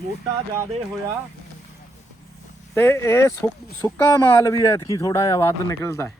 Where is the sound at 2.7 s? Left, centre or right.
Centre.